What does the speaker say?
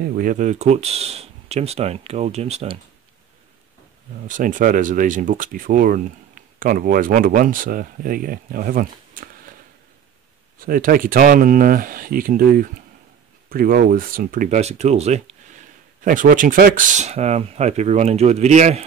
We have a quartz gemstone, gold gemstone. I've seen photos of these in books before and kind of always wanted one, so there you go, now I have one. So take your time and you can do pretty well with some pretty basic tools there. Thanks for watching, folks. Hope everyone enjoyed the video.